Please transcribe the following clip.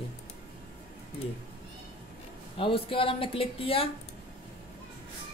ये। अब उसके बाद हमने क्लिक किया।